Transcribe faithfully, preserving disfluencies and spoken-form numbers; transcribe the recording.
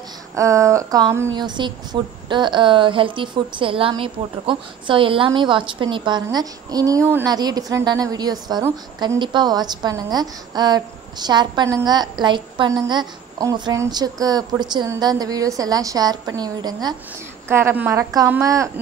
Calm music, food, healthy foods எல்லாமே போட்டிருக்கோம். So எல்லாமே வாட்ச் பண்ணி பாருங்கள். இனியும் நிறைய டிஃப்ரெண்ட்டான வீடியோஸ் வரும், கண்டிப்பாக வாட்ச் பண்ணுங்கள். ஷேர் பண்ணுங்கள், லைக் பண்ணுங்கள். உங்கள் ஃப்ரெண்ட்ஸுக்கு பிடிச்சிருந்தா இந்த வீடியோஸ் எல்லாம் ஷேர் பண்ணி விடுங்க. கர மறக்காமல்.